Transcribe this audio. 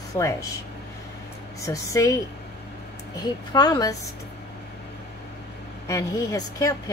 Flesh. So see, he promised and he has kept